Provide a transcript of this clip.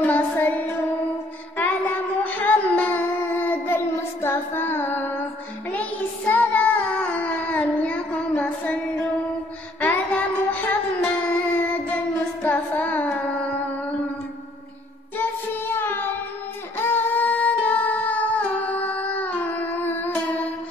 صلوا على محمد المصطفى عليه السلام. يا قوم صلوا على محمد المصطفى شفيع الآلام.